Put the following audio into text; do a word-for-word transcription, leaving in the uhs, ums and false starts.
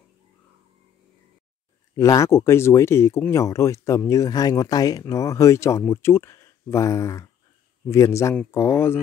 Lá của cây duối thì cũng nhỏ thôi, tầm như hai ngón tay ấy, nó hơi tròn một chút và viền răng có.